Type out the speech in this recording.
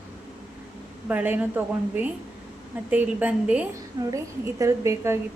ಬಳೆನೂ ತೊಗೊಂಡ್ವಿ. ಮತ್ತು ಇಲ್ಲಿ ಬಂದು ನೋಡಿ, ಈ ಥರದ್ದು ಬೇಕಾಗಿತ್ತು.